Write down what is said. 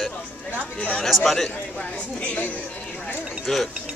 You know, that's about it. I'm good.